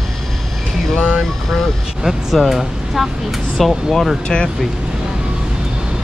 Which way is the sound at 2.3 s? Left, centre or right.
Centre.